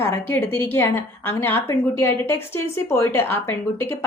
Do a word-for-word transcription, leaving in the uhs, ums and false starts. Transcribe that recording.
കറക്കി എടുത്തിരിക്കുകയാണ്. അങ്ങനെ ആ പെൺകുട്ടിയായിട്ട് ടെക്സ്റ്റൈൽസിൽ പോയിട്ട് ആ പെൺകുട്ടിക്ക്.